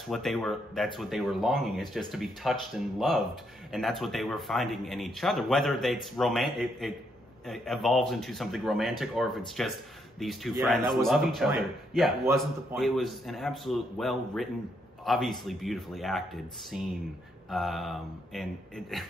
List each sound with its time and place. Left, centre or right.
0.1 s a man's voice: centre